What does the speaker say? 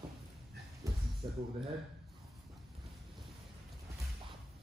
Step over the head.